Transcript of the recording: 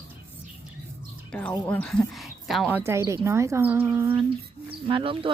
เกา เกาเอาใจเด็กน้อยก่อน มาร่วมตัว